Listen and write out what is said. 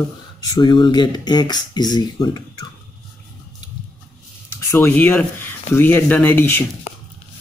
So you will get x is equal to 2. So here we had done addition.